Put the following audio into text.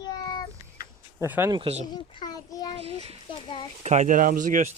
Efendim kızım. Bizim kardiyamız kadar. Kaydıramızı göster.